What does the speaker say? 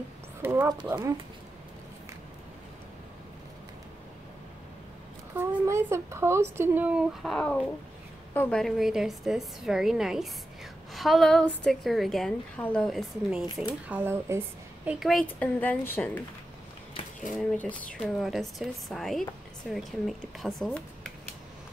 Problem. How am I supposed to know how? Oh, by the way, there's this very nice hollow sticker again. Hollow is amazing. Hollow is a great invention. Okay, let me just throw all this to the side so we can make the puzzle.